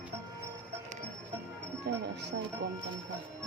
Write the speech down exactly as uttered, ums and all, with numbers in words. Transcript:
เจ้าใส่กลมกันค่ะ